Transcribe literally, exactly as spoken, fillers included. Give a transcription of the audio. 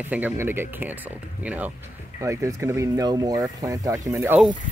I think I'm gonna get canceled, you know? Like, there's gonna be no more plant documentary. Oh!